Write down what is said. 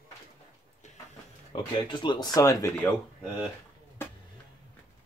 Okay, just a little side video.